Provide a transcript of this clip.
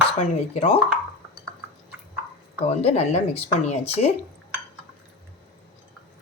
Mix பண்ணி வைக்கிறோம். இப்போ வந்து நல்லா மிக்ஸ் பண்ணியாச்சு.